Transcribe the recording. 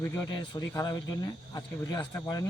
ভিডিওতে শরীর খারাপের জন্য আজকে ভিডিও আসতে পারেনি।